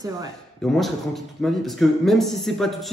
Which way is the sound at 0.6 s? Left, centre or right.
Centre.